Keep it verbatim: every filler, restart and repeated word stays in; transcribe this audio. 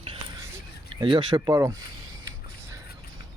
Я ще пару.